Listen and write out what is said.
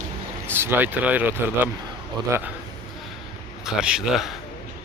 Slijterij Rotterdam, o da karşıda.